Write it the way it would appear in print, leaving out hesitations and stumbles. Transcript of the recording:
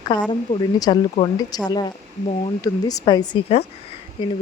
కారం పొడిని చల్లుకోండి, చాలా బాగుంటుంది స్పైసీగా. నేను.